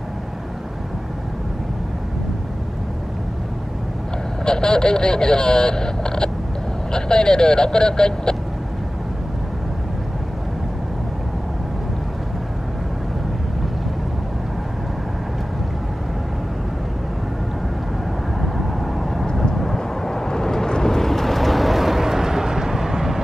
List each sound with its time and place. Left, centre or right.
4.5 s speech: centre
18.4 s vehicle: centre